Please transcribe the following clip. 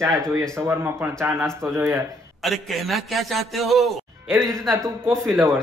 ચા જોઈએ, સવારમાં પણ ચા નાસ્તો જોઈએ. અરે કહેના ક્યા ચાહતે હો? એવી જ રીતના તું કોફી લવર.